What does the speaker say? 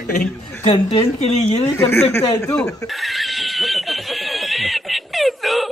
Content के लिए ये नहीं कर सकता है तू।